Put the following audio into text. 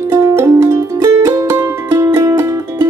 (no speech)